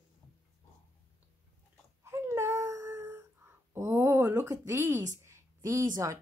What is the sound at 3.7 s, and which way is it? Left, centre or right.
A woman's voice, right.